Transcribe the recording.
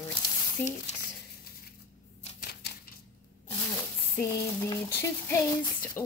Receipt. Let's see, the toothpaste.